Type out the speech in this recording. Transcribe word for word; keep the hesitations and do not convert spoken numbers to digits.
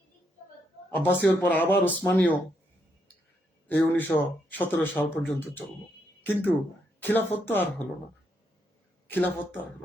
আব্বাসীয়র পর আবার উসমানীয় এই উনিশশো সতেরো সাল পর্যন্ত চলল, কিন্তু খিলাফত তো আর হলো না, খিলাফত তো আর হলো।